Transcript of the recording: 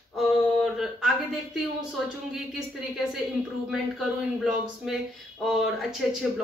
और आगे देखती हूँ, सोचूंगी किस तरीके से इम्प्रूवमेंट करूँ इन ब्लॉग्स में और अच्छे अच्छे।